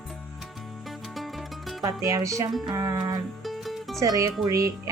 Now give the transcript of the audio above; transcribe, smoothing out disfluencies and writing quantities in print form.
അപ്പം അത്യാവശ്യം ചെറിയ കുഴി.